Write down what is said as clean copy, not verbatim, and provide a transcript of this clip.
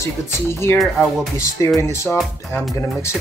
As you can see here, I will be stirring this up. I'm gonna mix it.